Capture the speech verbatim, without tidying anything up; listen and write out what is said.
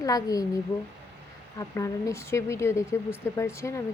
লাগিয়ে নিব। আপনারা নিশ্চয়ই ভিডিও দেখে বুঝতে পারছেন আমি।